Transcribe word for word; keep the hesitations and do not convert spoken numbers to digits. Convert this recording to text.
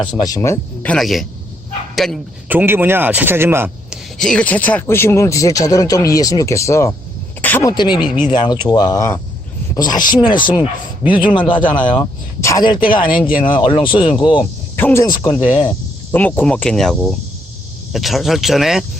말씀하시면 편하게. 그러니까 좋은 게 뭐냐, 세차지 마. 이거 세차 끄신 분 디젤 차들은 좀 이해했으면 좋겠어. 카본 때문에 미- 미리라는 거 좋아. 벌써 한 십 년 했으면 믿어줄만도 하잖아요. 자될 때가 아닌 이제는 얼렁 쓰고 평생 쓸 건데 너무 고맙겠냐고. 설전에.